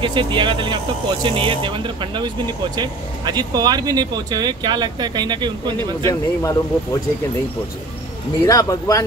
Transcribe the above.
से दिया गया था, लेकिन अब तक पहुंचे नहीं है। देवेंद्र फडणवीस भी नहीं पहुंचे, अजित पवार भी नहीं पहुंचे हुए। क्या लगता है, कहीं ना कहीं उनको निमंत्रण? मुझे नहीं मालूम वो पहुंचे कि नहीं पहुंचे। मेरा भगवान।